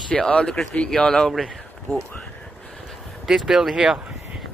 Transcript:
See all the graffiti all over it, but this building here.